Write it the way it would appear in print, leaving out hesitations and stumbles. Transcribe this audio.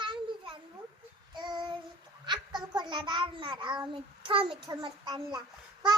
मित्रांनो, तर अक्कलकोटला जाणार आहोत आम्ही स्वामी समर्थांना.